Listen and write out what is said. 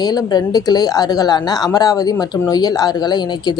மேலும் ரெண்டு கிளை ஆறுகளான அமராவதி மற்றும் நொய்யல் ஆறுகளை இணைக்குது.